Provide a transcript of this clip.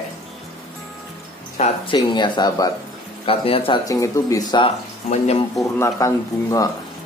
Cacing ya sahabat. Katanya cacing itu bisa menyempurnakan bunga.